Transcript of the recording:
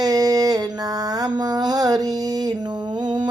નામ હરિનું.